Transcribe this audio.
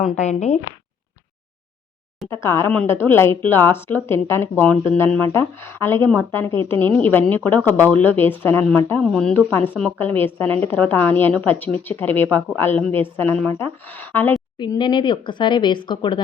ఉంటాయండి. అంత కారం ఉండదు, లైట్ లాస్ట్లో తినడానికి బాగుంటుందన్నమాట. అలాగే మొత్తానికి అయితే నేను ఇవన్నీ కూడా ఒక బౌల్లో వేస్తాను అనమాట. ముందు పనస ముక్కలు వేస్తానండి, తర్వాత ఆనియన్, పచ్చిమిర్చి, కరివేపాకు, అల్లం వేస్తాను అనమాట. అలాగే పిండి అనేది ఒక్కసారే వేసుకోకూడదు.